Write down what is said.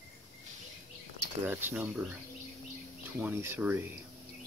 So that's number 23.